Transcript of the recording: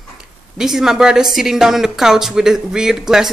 This is my brother sitting down on the couch with the weird glasses.